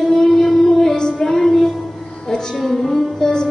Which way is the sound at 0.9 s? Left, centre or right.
Left.